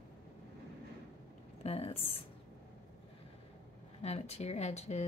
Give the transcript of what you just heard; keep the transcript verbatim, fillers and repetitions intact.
This. Add it to your edges.